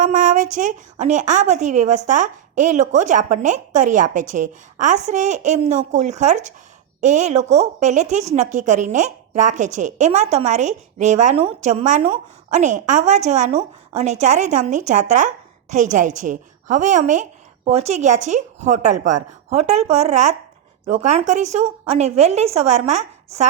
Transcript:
આવે છે અને આ બધી વ્યવસ્થા એ લોકો જ આપણને કરી આપે છે. આશરે એમનો કુલ ખર્ચ એ લોકો પહેલેથી જ નક્કી કરીને રાખે છે. એમાં તમારે રહેવાનું, જમવાનું અને આવવા જવાનું અને ચારેય ધામની જાત્રા થઈ જાય છે. હવે અમે પહોંચી ગયા છીએ હોટલ પર. હોટલ પર રાત રોકાણ કરીશું અને વહેલી સવારમાં.